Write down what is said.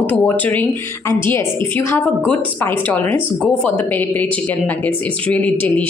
Watering. And yes, if you have a good spice tolerance, go for the peri peri chicken nuggets. It's really delicious.